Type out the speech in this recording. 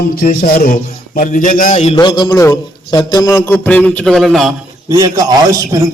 చేశారు. మరి నిజంగా ఈ లోకంలో సత్యమునకు ప్రేమించడం వలన నీ యొక్క ఆయుష్ పెరుగుతుంది.